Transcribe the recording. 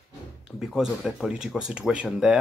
because of the political situation there.